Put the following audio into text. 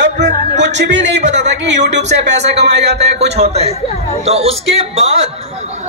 कुछ भी नहीं पता था कि YouTube से पैसा कमाया जाता है, कुछ होता है। तो उसके बाद।